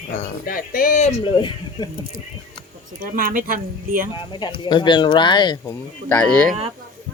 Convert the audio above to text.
ได้เต็มเลย สุดท้ายมาไม่ทันเลี้ยง มาไม่ทันเลี้ยง ไม่เป็นไร ผมจ่ายเอง ครับ